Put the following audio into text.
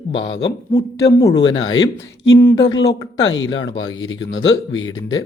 ഭാഗം മുറ്റം മുഴുവനായും ഇന്റർലോക്ക് ടൈലാണ് പാകിയിരിക്കുന്നത്. വീടിന്റെ